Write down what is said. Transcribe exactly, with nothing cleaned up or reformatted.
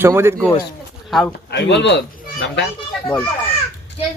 Soumyajit Ghosh. How আমি বলবো নামটা? বল।